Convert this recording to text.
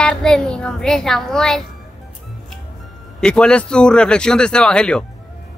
Tardes, mi nombre es Samuel. ¿Y cuál es tu reflexión de este evangelio?